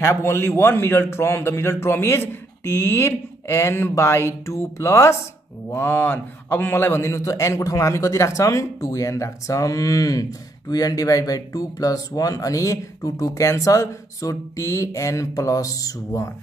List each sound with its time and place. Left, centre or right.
0.0 s a man's voice: left